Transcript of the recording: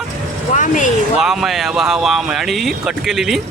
वाम आहे. वाम आहे. हा वाम आहे. आणि ही कट केलेली.